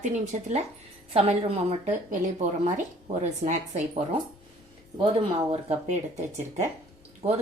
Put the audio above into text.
10 நிமிஷத்தில் சமையல் ரூமை மட்டும் வெளியே போகிற மாதிரி ஒரு ஸ்நாக்ஸ் செய்ய போகிறோம். கோதுமை மாவு ஒரு கப்பு எடுத்து வச்சுருக்கேன். கோதுமை.